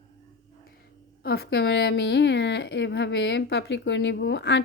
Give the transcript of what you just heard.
Of ক্যামেরায় আমি এভাবে পাপড়ি করে নিব।